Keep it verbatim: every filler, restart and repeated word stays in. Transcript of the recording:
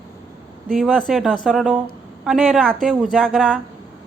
દિવસે ઢસરડો અને રાતે ઉજાગરા.